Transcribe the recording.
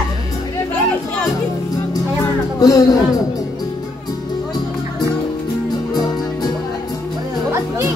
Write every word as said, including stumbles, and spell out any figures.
Tuloy, tuloy.